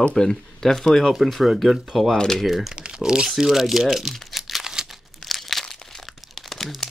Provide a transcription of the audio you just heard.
Open. Definitely hoping for a good pull out of here, but we'll see what I get.